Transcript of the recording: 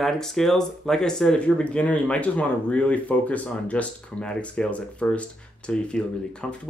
Chromatic scales, like I said, if you're a beginner, you might just want to really focus on just chromatic scales at first until you feel really comfortable.